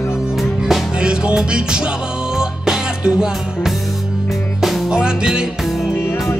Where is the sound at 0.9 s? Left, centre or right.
Centre.